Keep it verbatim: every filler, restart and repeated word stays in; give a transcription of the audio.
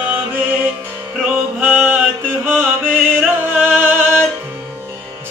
হবে প্রভাত হবে রাত।